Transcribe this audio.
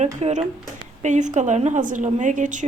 Bırakıyorum ve yufkalarını hazırlamaya geçiyorum.